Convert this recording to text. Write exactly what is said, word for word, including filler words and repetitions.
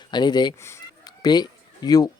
आणि ते पे यू.